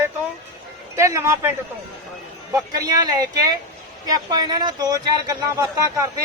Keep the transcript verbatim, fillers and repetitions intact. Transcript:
توں تے نواں پنڈ توں بکریاں لے کے، تے آپاں ایہناں نال دو چار گلاں باتاں کردے۔